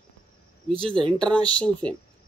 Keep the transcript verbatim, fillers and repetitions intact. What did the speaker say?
which is the international fame.